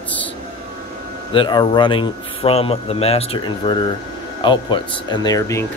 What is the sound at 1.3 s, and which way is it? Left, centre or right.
Speech, centre.